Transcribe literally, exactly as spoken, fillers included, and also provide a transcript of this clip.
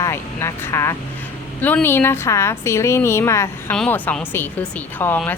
นะคะ รุ่นนี้นะคะ ซีรีส์นี้มาทั้งหมด สอง สีคือสีทองและ